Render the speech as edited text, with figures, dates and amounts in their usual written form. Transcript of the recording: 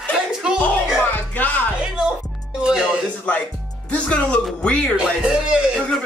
Oh my god. Ain't no way. Yo, this is like, this is gonna look weird. Like, it is.